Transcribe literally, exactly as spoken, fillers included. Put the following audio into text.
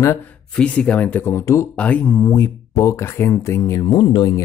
Físicamente como tú, hay muy poca gente en el mundo, en